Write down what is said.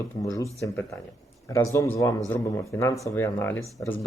Допоможу з цим питанням. Разом з вами зробимо фінансовий аналіз, розберемо.